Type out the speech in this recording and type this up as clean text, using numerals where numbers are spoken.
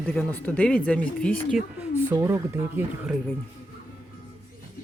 99 замість 249 гривень.